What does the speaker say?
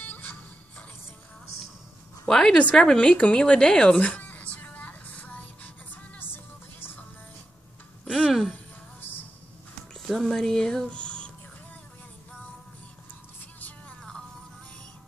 Why are you describing me, Camila? Damn. Somebody else.